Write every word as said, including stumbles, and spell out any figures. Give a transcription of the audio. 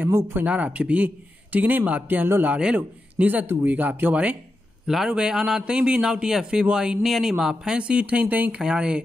အမှုဖွင့်ထားတာဖြစ်ပြီး ဒီကနေ့မှပြန်လွတ်လာတယ်လို့ နှိစက်သူတွေကပြောပါတယ်။ လာတူပဲ အာဏာသိမ်းပြီးနောက်တရက် ဖေဖော်ဝါရီနှစ်ရက်နေ့မှာ ဖမ်းဆီးထိန်းသိမ်းခံရတဲ့